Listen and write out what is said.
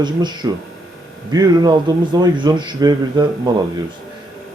Amacımız şu. Bir ürün aldığımız zaman 113 şubeye birden mal alıyoruz.